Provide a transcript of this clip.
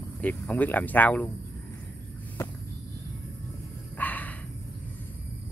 Thiệt không biết làm sao luôn.